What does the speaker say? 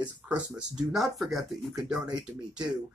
Of Christmas. Do not forget that you can donate to me too.